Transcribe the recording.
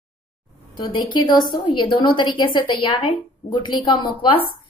तो देखिए दोस्तों, ये दोनों तरीके से तैयार है गुठली का मुखवास।